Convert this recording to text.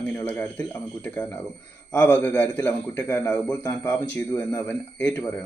അങ്ങനെയുള്ള കാര്യത്തിൽ അവൻ കുറ്റക്കാരനാകും. ആ വക കാര്യത്തിൽ അവൻ കുറ്റക്കാരനാകുമ്പോൾ താൻ പാപം ചെയ്തു എന്ന് അവൻ ഏറ്റുപറയണം.